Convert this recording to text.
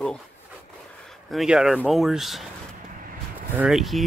Then we got our mowers right here.